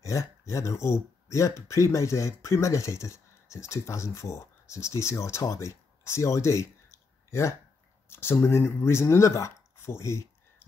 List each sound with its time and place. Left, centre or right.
0.0 s speech: left